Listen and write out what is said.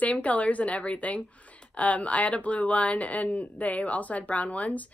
Same colors and everything. I had a blue one and they also had brown ones.